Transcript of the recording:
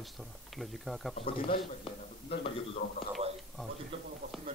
Τώρα. Λογικά κάποιος Από την άλλη μεριά, από την άλλη μεριά του δρόμου το Χαβάη. Ό,τι βλέπουμε από αυτή.